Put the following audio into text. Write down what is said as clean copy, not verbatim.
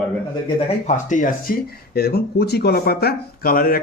পারবেন। তাদেরকে দেখাই, ফার্স্টেই আসছি, এই দেখুন কচি কলা পাতা কালারের।